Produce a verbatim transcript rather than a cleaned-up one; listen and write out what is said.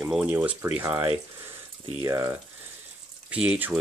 Ammonia was pretty high. The uh, pH was